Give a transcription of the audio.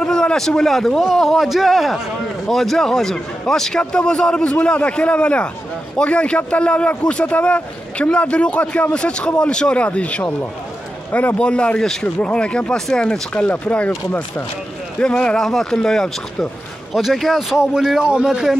Mana shu bo'ladi. O, hoji. Hoji, hoji. Mana shu katta bozorimiz bo'ladi, akalar mana. Olgan kaptarlarni ham ko'rsataman. Kimlardir yo'qotgan bo'lsa chiqib olishaveradi inshaalloh. Mana bolalarga shukr. Burxon akam постоянно chiqqanlar, puragil qilmasdan. Mana Rahmatulloh ham chiqibdi. Hoji aka, sog' bo'linglar, omadli.